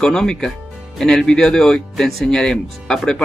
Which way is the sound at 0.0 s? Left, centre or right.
Centre.